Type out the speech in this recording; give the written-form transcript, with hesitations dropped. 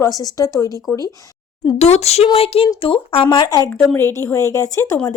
প্রসেসটা তৈরি করি। দুধ সিমই কিন্তু আমার একদম রেডি হয়ে গেছে। তোমাদের।